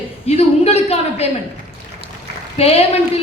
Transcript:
இது உங்களுக்கான payment. Payment.